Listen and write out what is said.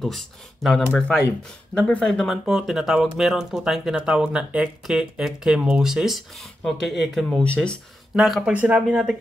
Now, number 5. Number 5 naman po, meron po tayong tinatawag na ecchymosis. Okay, ecchymosis. Na kapag sinabi natin